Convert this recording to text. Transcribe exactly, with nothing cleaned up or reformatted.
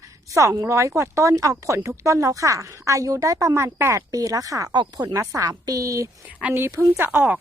สองร้อย กว่าต้นออกผลทุกต้นแล้วค่ะ อายุได้ประมาณ แปด ปีแล้วค่ะ ออกผลมา สาม ปี อันนี้เพิ่งจะออก